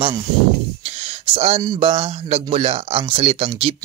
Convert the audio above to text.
Saan ba nagmula ang salitang jeep?